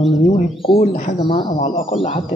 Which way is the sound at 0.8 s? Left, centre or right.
Left.